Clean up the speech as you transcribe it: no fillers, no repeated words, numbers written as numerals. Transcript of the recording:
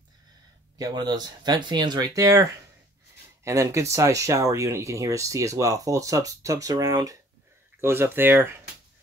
Got one of those vent fans right there. And then good size shower unit you can hear see as well. Full tub surround goes up there.